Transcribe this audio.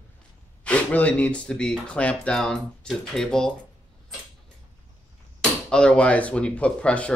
It really needs to be clamped down to the table. Otherwise, when you put pressure